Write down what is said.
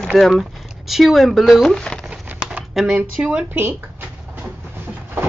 Them two in blue and then two in pink.